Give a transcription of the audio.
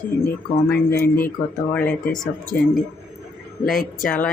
చేయండి, కామెంట్ చేయండి, కొత్త వాళ్ళైతే సబ్ చేయండి, లైక్ చాలా.